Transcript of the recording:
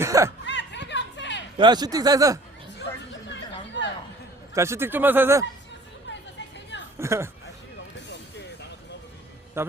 야, 슈팅 살살. 자, 슈팅 좀만 살살. 자.